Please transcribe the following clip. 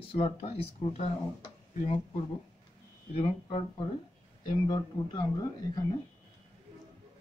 স্লটটা স্ক্রুটা remove করব। Remove করার পরে M.2টা আমরা এখানে।